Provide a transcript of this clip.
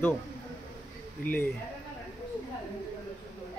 ಇದು ಇಲ್ಲಿ.